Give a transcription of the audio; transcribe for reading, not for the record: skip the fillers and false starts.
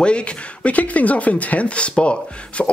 Week, we kick things off in 10th spot. For